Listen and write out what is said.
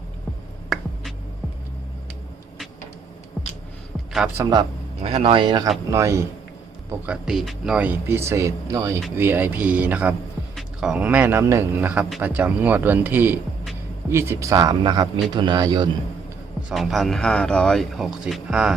ครับสำหรับหวยฮานอยนะครับนอย ปกตินอยพิเศษนอย VIP นะครับ ของแม่น้ำหนึ่งนะครับ ประจำงวดวันที่ 23 นะครับ มิถุนายน 2565